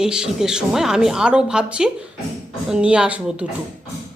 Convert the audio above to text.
এই শীতের সময় আমি আরও ভাবছি নিয়ে আসবো দুটো।